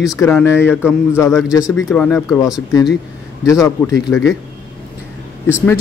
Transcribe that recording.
कराना है या कम ज़्यादा जैसे भी करवाना है आप करवा सकते हैं जी, जैसा आपको ठीक लगे। इसमें।